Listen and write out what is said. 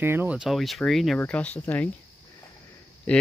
Channel. It's always free, never costs a thing.